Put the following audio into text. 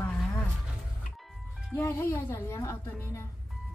ยายถ้ายายจะเลี้ยงเอาตัวนี้นะ